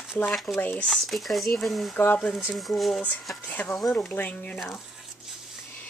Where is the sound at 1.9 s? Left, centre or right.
Left.